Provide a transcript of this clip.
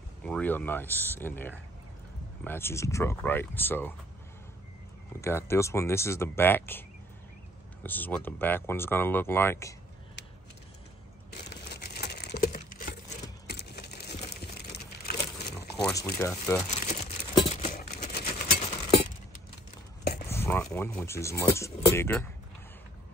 Real nice in there. Matches the truck, right? So we got this one. This is the back. This is what the back one's gonna look like. And of course, we got the front one, which is much bigger.